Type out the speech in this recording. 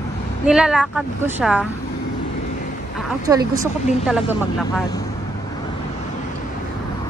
Nilalakad ko siya. Actually, gusto ko din talaga maglakad.